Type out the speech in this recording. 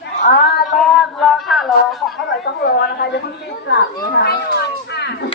รอรอค่ะรอของอร่อยต้องรอนะคะอย่าเพิ่งรีบกลับนะคะ